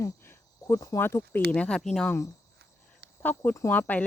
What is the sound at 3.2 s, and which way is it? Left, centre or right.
Speech, left.